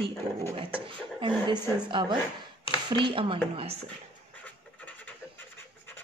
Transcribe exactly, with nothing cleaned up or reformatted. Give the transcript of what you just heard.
C O O H, and this is our free amino acid.